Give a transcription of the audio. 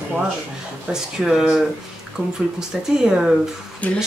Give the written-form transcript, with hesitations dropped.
Parce que, comme vous pouvez le constater, maintenant.